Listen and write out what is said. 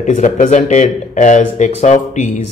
It is represented as x of t is